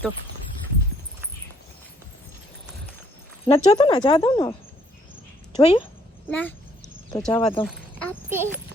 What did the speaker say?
તો નથી જોતો ને? જવા દઉં ને? જોઈએ? ના. તો જવા દઉં. આપી.